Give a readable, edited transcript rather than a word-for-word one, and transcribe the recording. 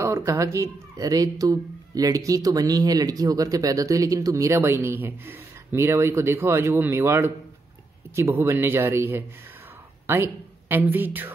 और कहा कि अरे तू लड़की तो बनी है, लड़की होकर के पैदा तो है, लेकिन तू मीराबाई नहीं है। मीराबाई को देखो, आज वो मेवाड़ की बहू बनने जा रही है। I envied.